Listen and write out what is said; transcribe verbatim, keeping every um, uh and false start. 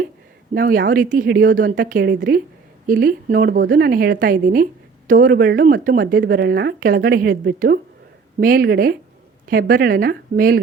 ನಾವು ಯಾವ ರೀತಿ ಹಿಡಿಯೋದು ಅಂತ ಕೇಳಿದ್ರಿ. ಇಲ್ಲಿ ನೋಡ್ಬೋದು, ನಾನು ಹೇಳ್ತಾ ಇದ್ದೀನಿ. ತೋರು ಬೆರಳು ಮತ್ತು ಮಧ್ಯದ ಬೆರಳನ್ನ ಕೆಳಗಡೆ ಹಿಡಿದ್ಬಿಟ್ಟು ಮೇಲ್ಗಡೆ ಹೆಬ್ಬೆರಳನ್ನ ಮೇಲ್ಗಡೆ.